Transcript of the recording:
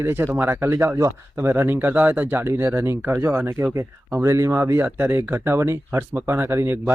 રહી છે, તો મારા કરી જાઓ. જો તમે રનિંગ કરતા હોય તો જાળવીને રનિંગ કરજો. અને કેવું કે અમરેલીમાં બી અત્યારે એક ઘટના બની, હર્ષ મકવાણા કરીને એક ભાઈ.